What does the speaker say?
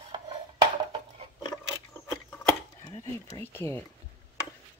How did I break it?